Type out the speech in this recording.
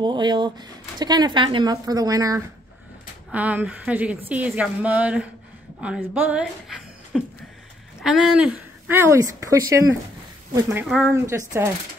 Oil to kind of fatten him up for the winter. As you can see, he's got mud on his butt. And then I always push him with my arm just to